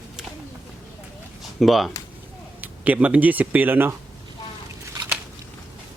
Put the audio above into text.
บ่เก็บมาเป็น20 ปีแล้วเนาะ